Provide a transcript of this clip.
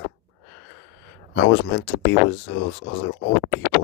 I was meant to be with those other old people.